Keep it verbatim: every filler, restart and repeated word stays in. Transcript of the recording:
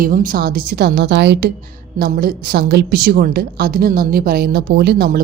ദൈവം സാധിച്ചു തന്നതായിട്ട് നമ്മൾ സങ്കല്പിച്ചുകൊണ്ട് അതിന് നന്ദി പറയുന്ന പോലെ നമ്മൾ.